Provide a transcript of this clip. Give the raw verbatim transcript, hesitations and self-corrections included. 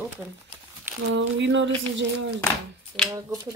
Open. Well, we know this is J R's though. Yeah, go put.